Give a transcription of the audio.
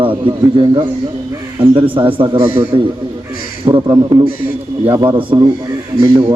దిగ్విజయంగా అందరి సహాయ సహకారాలతోటి పుర ప్రముఖులు, వ్యాపారస్తులు, మిల్లు.